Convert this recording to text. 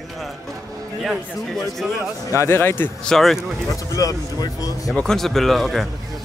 Nej, det er rigtigt. Sorry. Godt tage billeder af dem, de må ikke fodres. Jeg må kun tage billeder, okay.